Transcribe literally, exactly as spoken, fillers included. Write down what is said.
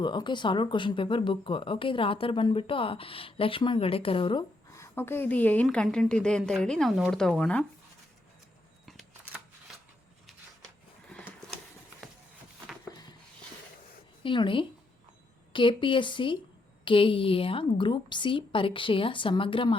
Okay, solved question paper book. Okay, ಇದ್ರ author ಬಂದುಬಿಟ್ಟು ಲಕ್ಷ್ಮಣ್ ಗಡೇಕರ್ ಅವರು. ಓಕೆ, ಇದು ಏನು ಕಂಟೆಂಟ್ ಇದೆ ಅಂತ ಹೇಳಿ ನಾವು ನೋಡ್ತಾ ಹೋಗೋಣ. ಇಲ್ಲಿ ನೋಡಿ, K P S C K E ಎಯ group C ಪರೀಕ್ಷೆಯ ಸಮಗ್ರ.